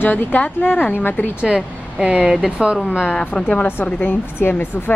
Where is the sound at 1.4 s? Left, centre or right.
Centre.